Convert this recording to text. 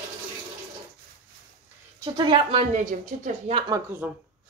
Çıtır yapma anneciğim, çıtır yapma kuzum.